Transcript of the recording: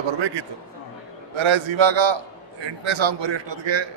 ಬರಬೇಕಿತ್ತು. ಬೇರೆ ಇವಾಗ 8ನೇ ಸಾಂಗ್ ಬರೆಯೋಷ್ಟೊತ್ತಿಗೆ.